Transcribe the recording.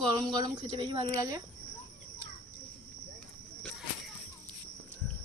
গরম গরম খেতে বেশি ভালো লাগে।